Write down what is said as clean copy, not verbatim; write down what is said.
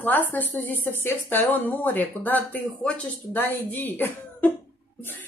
Классно, что здесь со всех сторон море. Куда ты хочешь, туда иди.